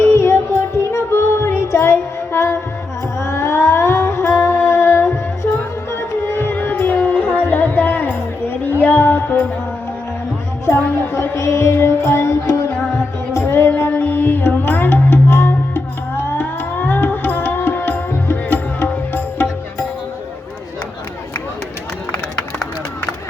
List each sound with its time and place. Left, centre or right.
0.0 s music: left
10.7 s music: left